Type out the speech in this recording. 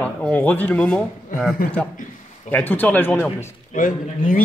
On revit le moment plus tard. Et à toute heure de la journée en plus. Ouais, nuit.